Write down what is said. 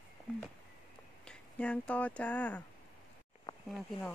ย่างต่อจ้า นะพี่น้อง